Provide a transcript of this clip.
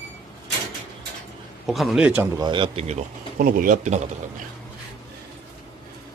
他のレイちゃんとかやってんけど、この子やってなかったからね。